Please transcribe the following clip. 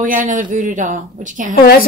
We got another voodoo doll, which you can't have. Oh, that's